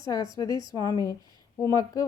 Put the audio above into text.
சரஸ்வதி சுவாமி உமக்கு.